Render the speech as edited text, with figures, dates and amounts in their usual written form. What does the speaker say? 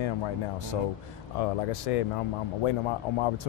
Am right now. So, like I said, man, I'm waiting on my opportunity.